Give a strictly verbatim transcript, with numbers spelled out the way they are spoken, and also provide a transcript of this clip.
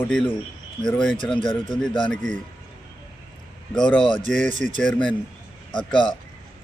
పోటీలు నిర్వహించడం జరుగుతుంది. దానికి గౌరవ జేఏసీ చైర్మన్ అక్క.